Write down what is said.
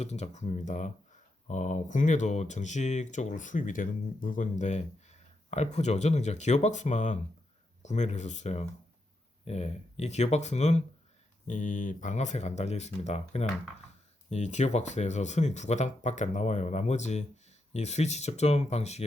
작품입니다. 국내도 정식적으로 수입이 되는 물건인데 알포죠. 저는 이제 기어박스만 구매를 했었어요. 예, 이 기어박스는 이 방아쇠가 안 달려 있습니다. 그냥 이 기어박스에서 선이 두 가닥밖에 안 나와요. 나머지 이 스위치 접점 방식의